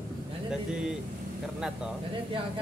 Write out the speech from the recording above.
Dadi kernet to.